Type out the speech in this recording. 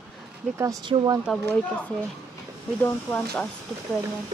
Because she want a boy kasi we don't want us to pregnant.